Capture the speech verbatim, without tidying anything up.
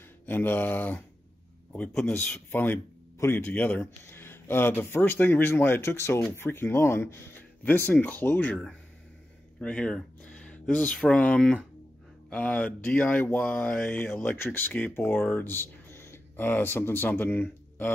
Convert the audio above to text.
And uh, I'll be putting this, finally putting it together. Uh, the first thing, the reason why it took so freaking long, this enclosure right here. This is from uh, D I Y Electric Skateboards, uh, something, something.